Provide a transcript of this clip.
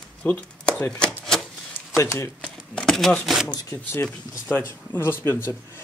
Тут цепь. Кстати, у нас в Мурманске цепь достать, ну, велосипедную цепь.